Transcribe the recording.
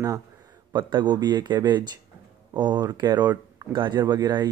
ना पत्ता गोभी है, कैबेज और कैरोट, गाजर वगैरह है।